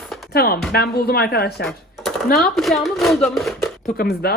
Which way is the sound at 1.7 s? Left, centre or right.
Centre.